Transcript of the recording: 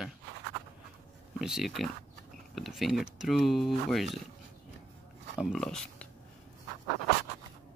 Let me see if you can put the finger through. Where is it? I'm lost.